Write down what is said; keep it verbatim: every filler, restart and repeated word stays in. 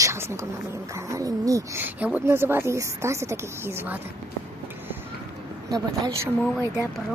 Учасником на моєму каналі. Ні. Я буду називати її Стася, так як її звати. Добре, далі мова йде про.